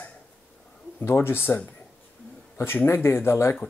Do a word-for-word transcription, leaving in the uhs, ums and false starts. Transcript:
Dođi sebi. Znači, negdje je daleko.